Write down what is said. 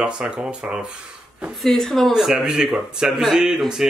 Enfin, C'est vraiment bien. C'est abusé quoi. C'est abusé, donc c'est